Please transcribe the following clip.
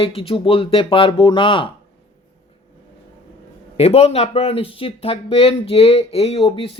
কিছু বলতে পারবো না। এবং আপনারা নিশ্চিত থাকবেন যে এই ওবিসি।